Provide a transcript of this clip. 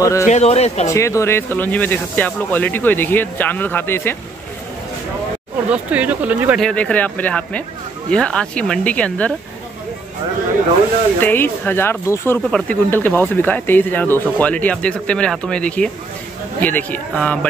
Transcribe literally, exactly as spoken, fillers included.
और छह दोरे छह दोरे इस कलौंजी में देख सकते हैं आप लोग। क्वालिटी को ये देखिए, जानवर खाते हैं इसे। और दोस्तों ये जो कलौंजी का ढेर देख रहे हैं आप मेरे हाथ में, यह आज की मंडी के अंदर तेईस हज़ार दो सौ रुपये प्रति क्विंटल के भाव से बिका है। तेईस हज़ार दो सौ। क्वालिटी आप देख सकते हैं मेरे हाथों में, देखिए ये देखिए।